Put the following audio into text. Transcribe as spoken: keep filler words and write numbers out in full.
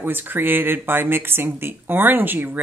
Was created by mixing the orangey